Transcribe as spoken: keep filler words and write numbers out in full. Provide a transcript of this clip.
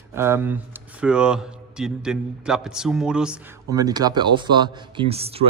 ähm, für die, den Klappe zu Modus, und wenn die Klappe auf war, ging es straight.